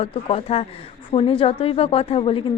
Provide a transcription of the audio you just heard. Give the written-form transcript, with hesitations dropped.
কথা ফোনে যতই বা কথা বলি, কিন্তু।